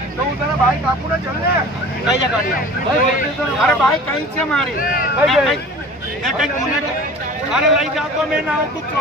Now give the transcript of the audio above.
તો હું તને બાઈક આપું ને, ચલ ને. કઈ છે ગાડી? અરે ભાઈ, કઈ છે મારી? મેં કઈ ગુને? અરે લઈ જાવ તો મેં ના આવું.